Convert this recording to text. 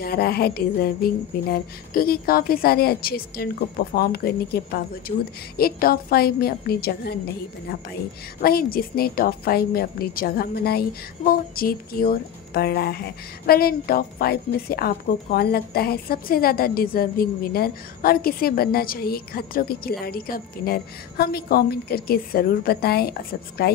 जा रहा है डिजर्विंग विनर, क्योंकि काफ़ी सारे अच्छे स्टंट को परफॉर्म करने के बावजूद ये टॉप 5 में अपनी जगह नहीं बना पाई। वहीं जिसने टॉप 5 में अपनी जगह बनाई वो जीत की ओर बढ़ रहा है। Well, in top 5 में से आपको कौन लगता है सबसे ज़्यादा डिजर्विंग विनर और किसे बनना चाहिए खतरों के खिलाड़ी का विनर, हमें कमेंट करके ज़रूर बताएं और सब्सक्राइब।